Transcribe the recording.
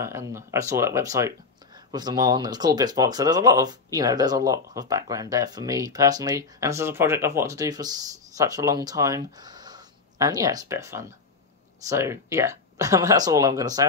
And I saw that website with them on. It was called Bitsbox. So there's a lot of, you know, there's a lot of background there for me personally. And this is a project I've wanted to do for such a long time. And yeah, it's a bit of fun. So yeah, that's all I'm going to say.